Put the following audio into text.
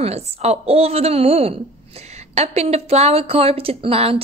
Are over the moon. Up in the flower-carpeted mountains.